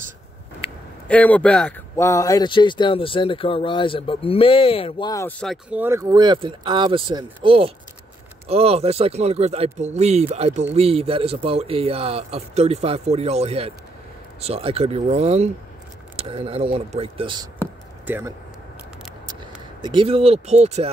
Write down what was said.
And we're back. Wow, I had to chase down the Zendikar Rising, but man, wow, Cyclonic Rift and Avacyn. Oh, that Cyclonic Rift, I believe that is about a $35, $40 hit. So I could be wrong, and I don't want to break this. Damn it. They give you the little pull tab.